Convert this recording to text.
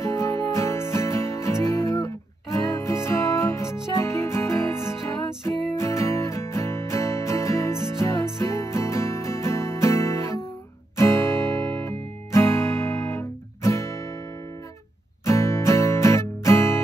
Everyone else? Do you ever stop to check if it's just you? If it's just you?